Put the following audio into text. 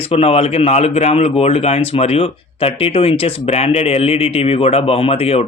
తీసుకున్న వాళ్ళకి 4 గ్రాముల గోల్డ్ కాయిన్స్ మరియు 32 inches branded LED TV కూడా బహుమతిగా.